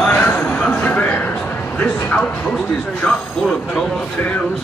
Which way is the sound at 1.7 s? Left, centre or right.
Left.